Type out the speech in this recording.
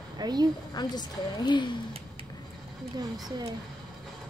Are you? I'm just kidding. I was gonna say.